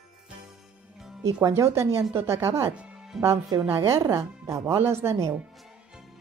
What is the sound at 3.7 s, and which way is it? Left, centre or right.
Speech, right.